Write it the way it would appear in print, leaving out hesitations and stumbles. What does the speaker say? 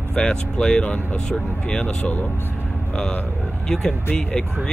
Fats played on a certain piano solo. You can be a